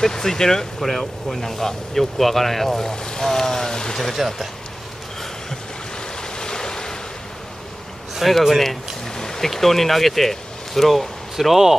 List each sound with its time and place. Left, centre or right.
0.0 s speech: centre
3.0 s speech: left
3.3 s speech: centre
4.2 s speech: centre
6.3 s waves: left
8.2 s speech: centre
9.1 s a sound: centre
9.5 s speech: centre
11.3 s speech: centre